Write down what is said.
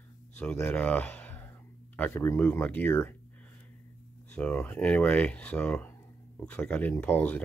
so that I could remove my gear. So anyway, so looks like I didn't pause it.